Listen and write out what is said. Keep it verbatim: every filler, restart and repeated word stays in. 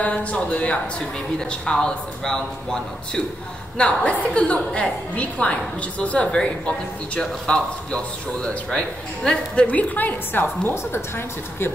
All the way up to maybe the child is around one or two. Now, let's take a look at recline, which is also a very important feature about your strollers, right? Let, the recline itself, most of the times you're talking about